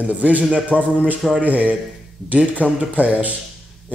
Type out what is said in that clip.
And the vision that Prophet Remus Crowdy had did come to pass.